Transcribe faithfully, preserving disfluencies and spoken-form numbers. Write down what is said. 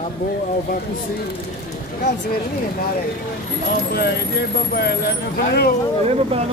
Boh, fa così. Non si vede niente, Vabbè, vabbè, ne farò.